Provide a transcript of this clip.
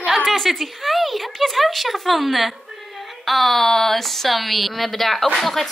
Oh, daar zit hij. Hi, heb je het huisje gevonden? Oh, Sammy. We hebben daar ook nog het